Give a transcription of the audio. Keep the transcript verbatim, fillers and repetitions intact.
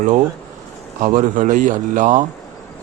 அவர்களை அல்லாஹ்.